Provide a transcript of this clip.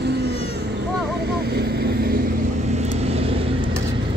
Kom maar, oare kant.